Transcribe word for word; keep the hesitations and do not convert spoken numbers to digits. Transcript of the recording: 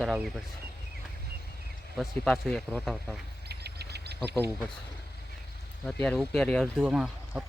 કરાવવી પડશે, પછી પાછું એક રોટાવેટર હકવવું પડશે. અત્યારે ઉપેરી અડધુંમાં.